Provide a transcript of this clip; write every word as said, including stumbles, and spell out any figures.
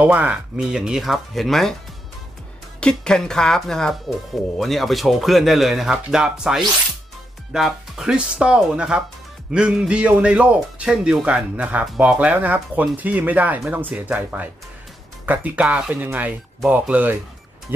ราะว่ามีอย่างนี้ครับเห็นไหม คิดแคนคาร์ฟนะครับโอ้โหนี่เอาไปโชว์เพื่อนได้เลยนะครับดาบใส ดาบคริสตัลนะครับหนึ่งเดียวในโลกเช่นเดียวกันนะครับบอกแล้วนะครับคนที่ไม่ได้ไม่ต้องเสียใจไป กติกาเป็นยังไงบอกเลย